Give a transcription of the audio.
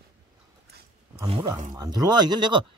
안 들어와. 이건 내가.